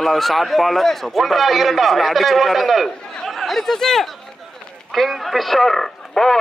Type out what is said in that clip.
Short ball. So அடிச்சிருக்காரு. King Fisher.